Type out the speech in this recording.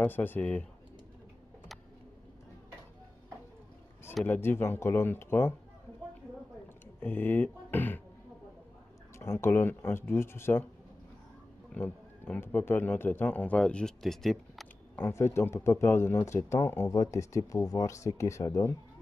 Ça c'est la div en colonne 3 et en colonne H12, tout ça. Donc, on ne peut pas perdre notre temps, on va juste tester. En fait, on ne peut pas perdre notre temps, on va tester pour voir ce que ça donne.